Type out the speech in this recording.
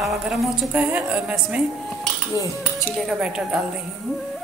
तवा गर्म हो चुका है और मैं इसमें ये चीले का बैटर डाल रही हूँ।